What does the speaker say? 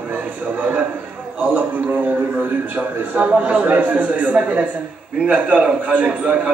İnşallah. Allah qurban olduğum özü imkan versin. Allah yol versin, qismət eləsin. Minnətdaram kolleglər.